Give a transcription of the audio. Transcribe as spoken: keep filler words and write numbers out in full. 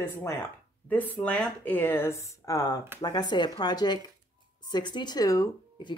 This lamp. This lamp is, uh, like I said, Project sixty-two. If you